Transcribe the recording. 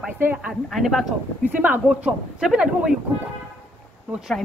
I say I never chop. You say ma go chop. Shebi na the one wey you cook. No try.